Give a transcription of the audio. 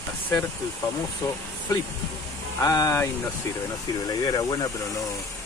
Hacer el famoso flip. Ay, no sirve, no sirve. La idea era buena, pero no.